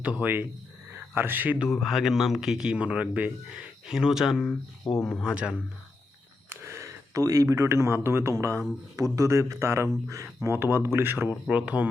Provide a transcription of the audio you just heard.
হয়। আর সেই দুই ভাগের নাম কি কি মনে রাখবে? হীনযান ও মহাযান। তো এই ভিডিওটির মাধ্যমে তোমরা বুদ্ধদেব তার মতবাদগুলি সর্বপ্রথম।